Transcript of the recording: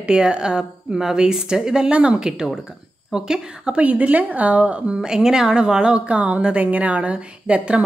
Waste, ഇതെല്ലാം നമുക്കിട്ട് കൊടുക്കാം. Okay, അപ്പോൾ ഇതിൽ എങ്ങനെയാണ് വളമൊക്കെ ആവുന്നത്, എങ്ങനെയാണ് ഇത് എത്ര